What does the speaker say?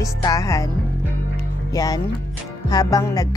Listahan. Yan. Habang